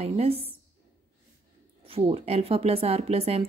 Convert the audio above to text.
-4 alpha plus r plus m.